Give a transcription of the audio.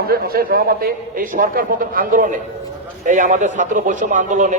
অশেষ রহমতে এই সরকার পতন আন্দোলনে, এই আমাদের ছাত্র বৈষম্য আন্দোলনে।